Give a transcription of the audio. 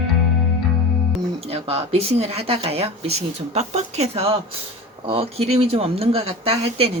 이거 미싱을 하다가요, 미싱이 좀 빡빡해서 기름이 좀 없는 것 같다 할 때는.